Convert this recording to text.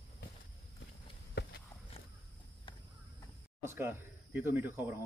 नमस्कार, तितो मिठो खबर।